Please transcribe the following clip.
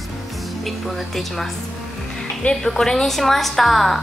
リップを塗っていきます。リップこれにしました。